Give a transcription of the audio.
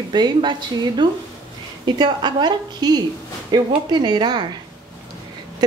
Bem batido. Então, agora aqui eu vou peneirar.